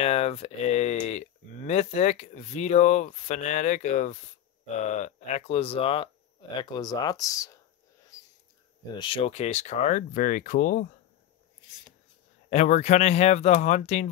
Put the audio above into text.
Have a mythic Vito Fanatic of Aclazotz in a showcase card. Very cool. And we're going to have the Hunting